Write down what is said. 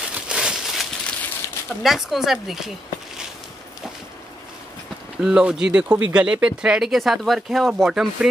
अब next concept देखिए। लो जी देखो भी गले पे थ्रेड के साथ वर्क है और बॉटम प्रिंट।